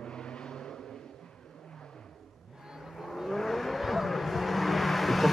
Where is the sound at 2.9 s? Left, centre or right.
Centre.